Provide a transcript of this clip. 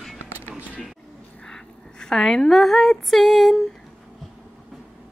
Find the Hudson.